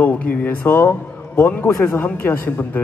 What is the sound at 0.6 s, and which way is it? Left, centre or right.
A man's voice, left.